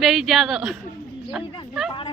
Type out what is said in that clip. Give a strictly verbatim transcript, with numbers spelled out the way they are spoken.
બેહી જા તો.